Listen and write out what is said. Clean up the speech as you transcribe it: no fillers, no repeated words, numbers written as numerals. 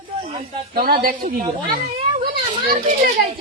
তোমরা দেখছো কি করে?